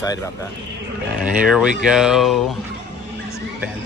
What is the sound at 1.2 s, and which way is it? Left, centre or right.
Speech, centre.